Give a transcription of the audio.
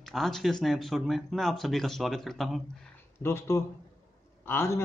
आज के इस नए एपिसोड में मैं आप सभी का स्वागत करता हूं। दोस्तों, आज मैं